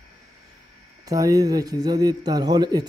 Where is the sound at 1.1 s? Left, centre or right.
Centre.